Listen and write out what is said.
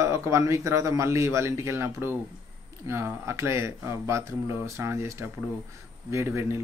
ఒక 1 వీక్ తర్వాత మళ్ళీ వాళ్ళ ఇంటికి వెళ్ళినప్పుడు అట్లే బాత్రూంలో స్నానం చేసేటప్పుడు వేడి వేడి నీళ్ళు.